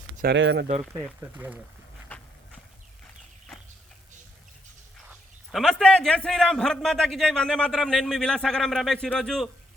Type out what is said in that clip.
సరే, ఏదైనా దొరికితే చెప్తా అని చెప్తా. నమస్తే, జై శ్రీరామ్, భరత్ మాతాకి జై, వందే మాతరం. నేను మీ విలాసాగరం రమేష్. ఈరోజు